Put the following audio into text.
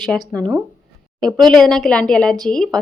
చేస్తున్నాను. ఎప్పుడూ లేదు నాకు ఇలాంటి ఎలర్జీ.